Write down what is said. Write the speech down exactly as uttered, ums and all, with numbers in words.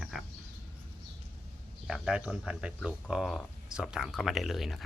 นะครับ อยากได้ต้นพันธุ์ไปปลูกก็สอบถามเข้ามาได้เลยนะครับ